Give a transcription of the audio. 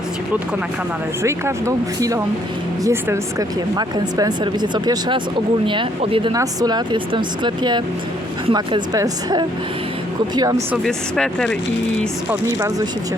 Cieplutko na kanale Żyj Każdą Chwilą. Jestem w sklepie Marks Spencer. Wiecie co, pierwszy raz ogólnie od 11 lat jestem w sklepie Marks Spencer. Kupiłam sobie sweter i spodnie i bardzo się cieszę.